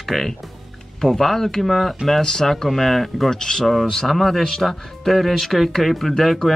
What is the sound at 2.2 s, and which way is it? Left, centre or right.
Speech, centre.